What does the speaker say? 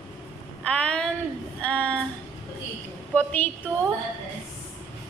And potato. Potato.